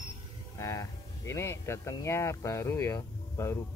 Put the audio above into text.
Nah, ini datangnya baru ya, baru.